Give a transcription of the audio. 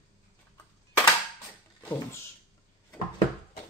Pons.